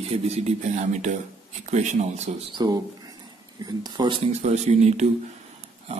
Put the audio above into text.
ABCD parameter equation also. So first things first, you need to